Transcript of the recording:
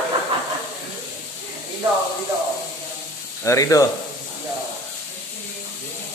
Rido. Rido.